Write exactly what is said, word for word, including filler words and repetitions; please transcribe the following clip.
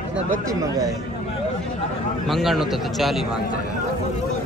बत्ती मंगाए। मंगण तो चाली मांगते हैं।